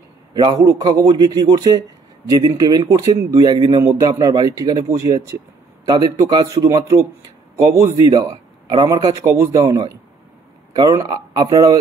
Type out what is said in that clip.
রাহু রক্ষা কবচ বিক্রি করছে, যেদিন পেমেন্ট করছেন 2-1 দিনের মধ্যে আপনার বাড়ির ঠিকানায় পৌঁছে যাচ্ছে। তাদের তো কাজ শুধুমাত্র কবচ দিয়ে দেওয়া, আর আমার কাজ কবচ দেওয়া নয়। কারণ আপনারা